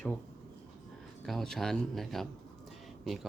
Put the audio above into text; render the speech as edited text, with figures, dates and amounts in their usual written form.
โชค 9 ชั้นนะครับ นี่ก็